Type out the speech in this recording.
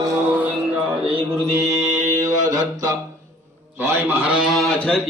Jai Gurudev Datta Swami Maharaj.